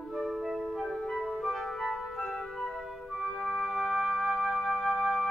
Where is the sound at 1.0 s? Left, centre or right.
Centre.